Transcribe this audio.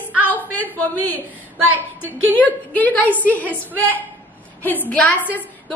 Outfit for me. Like, can you guys see his fit? His glasses? The